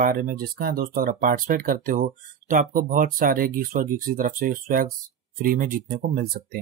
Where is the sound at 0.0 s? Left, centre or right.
Right.